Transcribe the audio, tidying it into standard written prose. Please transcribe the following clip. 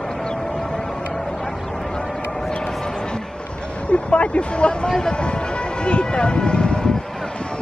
И папе фотка. Рита.